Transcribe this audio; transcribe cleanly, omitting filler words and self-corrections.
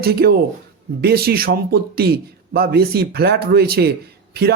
থেকেও বেশি সম্পত্তি বা বেশি ফ্ল্যাট রয়েছে।